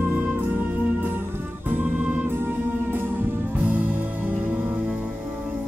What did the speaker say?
(no speech)